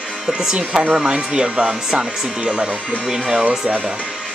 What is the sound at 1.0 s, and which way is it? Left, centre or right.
Speech, right.